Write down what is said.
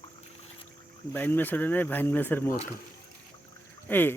বাইন মাছ ওঠে নাই, বাইন মাছের মতো। এই।